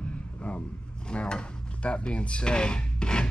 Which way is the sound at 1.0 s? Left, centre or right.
Left.